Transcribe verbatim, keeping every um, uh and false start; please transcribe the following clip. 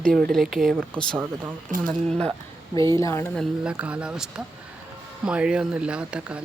പുതിയ വീഡിയോയിലേക്ക് ഏവർക്കും സ്വാഗതം. ഇന്ന് നല്ല വെയിലാണ്, നല്ല കാലാവസ്ഥ, മഴയൊന്നുമില്ലാത്ത കാലാവസ്ഥ.